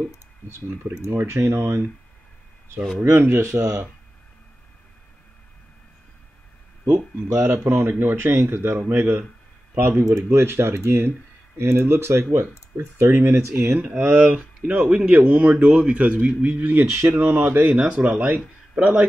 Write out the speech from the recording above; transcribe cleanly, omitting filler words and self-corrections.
I'm just going to put ignore chain on. So we're going to just, oop, I'm glad I put on ignore chain because that Omega probably would have glitched out again. And it looks like, what, we're 30 minutes in. You know what, we can get one more duel because we get shitted on all day, and that's what I like. But I like